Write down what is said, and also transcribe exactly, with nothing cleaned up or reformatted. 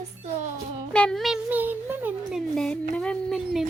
했어.